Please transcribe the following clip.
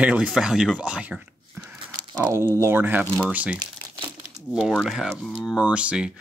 Daily value of iron. Oh, Lord have mercy. Lord have mercy.